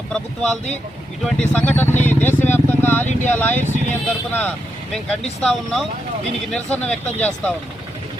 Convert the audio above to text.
ప్రభుత్వాలది. ఇటువంటి సంఘటనని దేశవ్యాప్తంగా all India lawyers union తరఫున మేము ఖండిస్తూ ఉన్నాం. దీనికి నిరసన వ్యక్తం చేస్తూ ఉన్నాం.